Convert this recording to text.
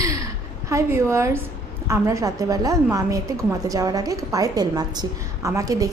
Hi viewers, আমরা রাতেরবেলা মা মেয়েতে ঘুমাতে যাওয়ার আগে পায়ে তেল মাখছি। আমাকে দেখে।